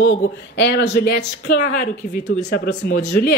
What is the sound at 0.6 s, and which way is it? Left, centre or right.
A woman's voice, left.